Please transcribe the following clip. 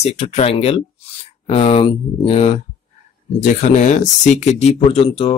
একটা ট্রায়াঙ্গেল, যেখানে C K D পর্যন্ত।